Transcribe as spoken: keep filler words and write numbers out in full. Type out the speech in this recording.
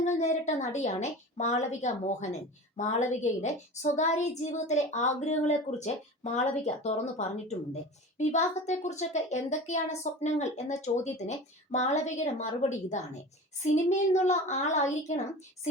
നേരിട്ട നടിയാണ് മാളവിക മോഹനൻ. മാളവികയുടെ സ്വകാര്യ ജീവിതത്തിലെ ആഗ്രഹങ്ങളെക്കുറിച്ച് മാളവിക തുറന്നു പറഞ്ഞിട്ടുമുണ്ട്. വിവാഹത്തെക്കുറിച്ചൊക്കെ എന്തൊക്കെയാണ് സ്വപ്നങ്ങൾ എന്ന ചോദ്യത്തിന് മാളവികയുടെ മറുപടി ഇതാണ്: സിനിമയിൽ നിന്നുള്ള ആളായിരിക്കണം.